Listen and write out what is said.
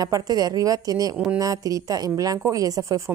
La parte de arriba tiene una tirita en blanco y esa fue.